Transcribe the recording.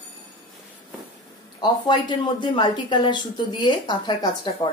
Of হোয়াইটের মধ্যে multi colour সুতো দিয়ে কাঁথার কাজটা করা।